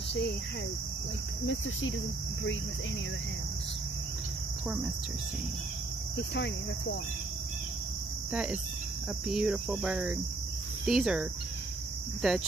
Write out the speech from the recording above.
C has, like, Mr. C doesn't breed with any of the hens. Poor Mr. C. He's tiny, that's why. That is a beautiful bird. These are the